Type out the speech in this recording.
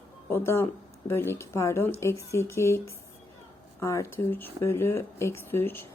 O da bölü 2 pardon. Eksi 2x artı 3 bölü eksi 3.